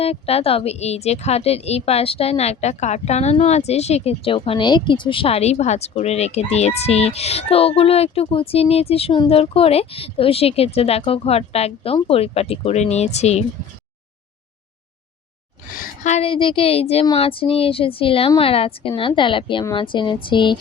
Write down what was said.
একটা, তবে এই যে খাটের এই পাশটায় না একটা কাঠ টানানো আছে, সেক্ষেত্রে ওখানে কিছু শাড়ি ভাঁজ করে রেখে দিয়েছি। তো ওগুলো একটু গুছিয়ে নিয়েছি সুন্দর করে। তো সেক্ষেত্রে দেখো ঘরটা একদম পরিপাটি করে নিয়েছি। আর এদিকে এই যে মাছ নিয়ে এসেছিলাম, আর আজকে না তেলাপিয়া মাছ এনেছি।